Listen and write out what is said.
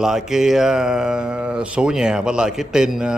Lại cái số nhà với lại cái tên.